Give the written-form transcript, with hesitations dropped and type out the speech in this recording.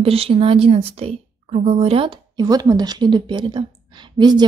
Перешли на 11-й круговой ряд, и вот мы дошли до переда. Везде